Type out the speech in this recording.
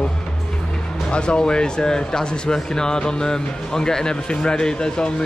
As always, Daz is working hard on getting everything ready. There's only